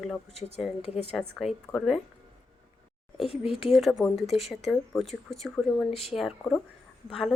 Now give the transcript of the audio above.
অবশ্যই চ্যানেলটিকে সাবস্ক্রাইব করবে। এই ভিডিওটা বন্ধুদের সাথে প্রচুর প্রচুর পরিমাণে শেয়ার করো। ভালো।